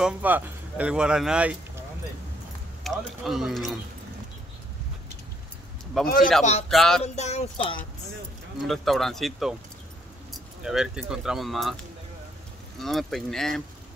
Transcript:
Compa, el Guaranay. Vamos a ir a buscar un restaurancito y a ver qué encontramos más. No me peiné.